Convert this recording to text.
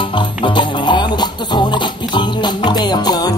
너 때문에 아무것도 손에 잡히지를 않는데 어쩌냐.